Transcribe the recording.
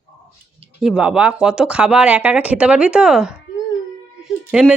ই বাবা, কত খাবার, একা একা খেতে পারবি তো? এনে।